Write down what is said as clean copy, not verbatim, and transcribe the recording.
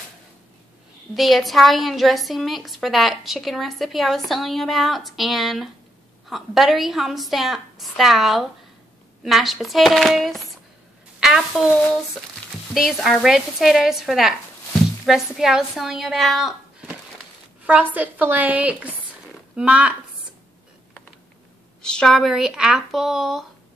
The Italian dressing mix for that chicken recipe I was telling you about, and buttery home style mashed potatoes, apples. These are red potatoes for that recipe I was telling you about. Frosted Flakes, Mott's strawberry apple.